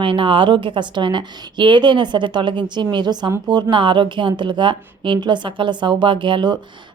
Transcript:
ఆరోగ్య కష్టమైన ఏదైనా సరే తొలగించి మీరు సంపూర్ణ ఆరోగ్యవంతులుగా మీ ఇంట్లో సకల సౌభాగ్యాలు.